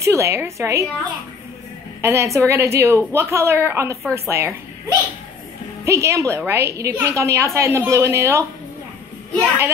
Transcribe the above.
Two layers, right? Yeah. And then, so we're gonna do what color on the first layer? Me. Pink and blue, right? You do pink on the outside and the blue in the middle? Yeah. And